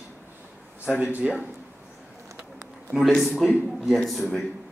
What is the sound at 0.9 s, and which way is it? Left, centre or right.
Speech, centre.